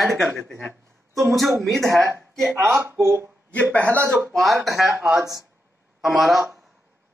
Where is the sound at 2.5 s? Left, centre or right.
Right.